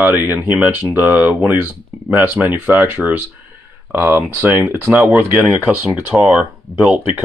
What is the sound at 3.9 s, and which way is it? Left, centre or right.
Speech, right.